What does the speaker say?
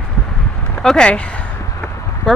Okay, we're